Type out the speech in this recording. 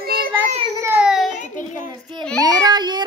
ये रहा, ये।